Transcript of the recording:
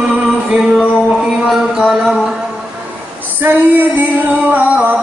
في اللوح والقلم، سيد العرب.